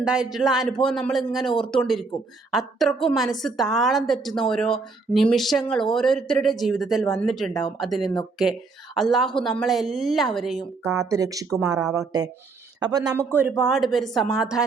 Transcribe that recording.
ഉണ്ടായിട്ടുള്ള അനുഭവം നമ്മളിങ്ങനെ ഓർത്തുകൊണ്ടിരിക്കും. അത്രക്കും മനസ്സ് താളം തെറ്റുന്ന ഓരോ നിമിഷങ്ങൾ ഓരോരുത്തരുടെ ജീവിതത്തിൽ വന്നിട്ടുണ്ടാവും. അതിൽ നിന്നൊക്കെ അള്ളാഹു നമ്മളെല്ലാവരെയും കാത്തു രക്ഷിക്കുമാറാവട്ടെ. അപ്പം നമുക്ക് ഒരുപാട് പേര് സമാധാനം.